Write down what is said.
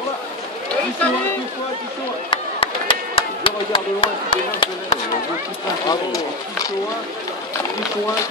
Là. Kisoa, Kisoa, Kisoa. Je regarde loin qui démarre, je suis Kisoa, Kisoa.